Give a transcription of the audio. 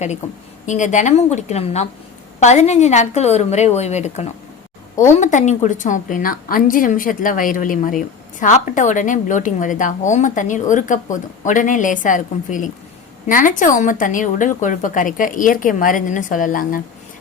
கிடைக்கும். நீங்கள் தினமும் குடிக்கணும்னா 15 நாட்கள் ஒரு முறை ஓய்வு எடுக்கணும். ஓம தண்ணி குடித்தோம் அப்படின்னா 5 நிமிஷத்தில் வயிறு வலி மறையும். சாப்பிட்ட உடனே ப்ளோட்டிங் வருதா? ஓம தண்ணீர் ஒரு கப் போதும், உடனே லேசாக இருக்கும் ஃபீலிங். நினச்ச ஓம தண்ணீர் உடல் கொழுப்பை கரைக்க இயற்கை மருந்துன்னு சொல்லலாங்க.